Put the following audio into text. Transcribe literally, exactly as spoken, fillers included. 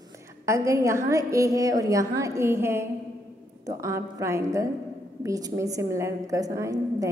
अगर यहाँ ए है और यहाँ ए है तो आप ट्रायंगल बीच में सिमिलर का साइन।